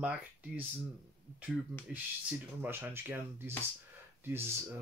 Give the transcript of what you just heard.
Mag diesen Typen, ich sehe den unwahrscheinlich gern, dieses.